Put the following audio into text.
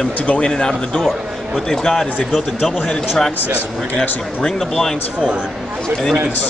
To go in and out of the door. What they've got is they built a double-headed track system where you can actually bring the blinds forward and then you can